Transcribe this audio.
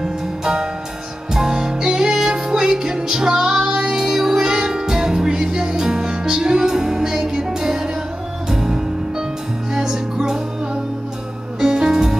If we can try with every day to make it better as it grows.